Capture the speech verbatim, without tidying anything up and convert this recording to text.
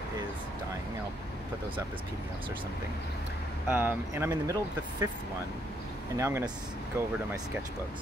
is Dying. I'll put those up as P D Fs or something. Um, and I'm in the middle of the fifth one, and now I'm gonna go over to my sketchbooks.